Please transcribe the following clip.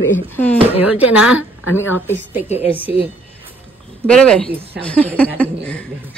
বলছে না, আমি অফিস থেকে এসে বেরোবে, বিশ্রাম করে গাড়ি নিয়ে।